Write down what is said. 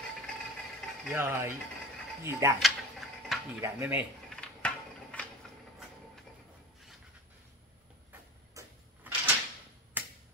Rồi, gì đây? Gì đây mấy mê?